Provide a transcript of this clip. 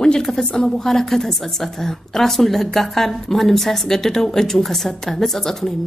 ወንጀል ከፈጸመ በኋላ ከተጸጸተ፣ ራሱን ለህግ አካል ማንም ሳያስገድደው እጁን ከሰጠ፣ መጸጸቱ ነው።